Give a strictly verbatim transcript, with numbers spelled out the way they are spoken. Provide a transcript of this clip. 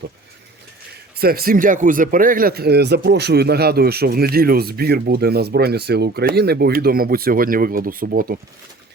Все, всім дякую за перегляд. Е, Запрошую, нагадую, що в неділю збір буде на Збройні Сили України, бо відео, мабуть, сьогодні викладу в суботу.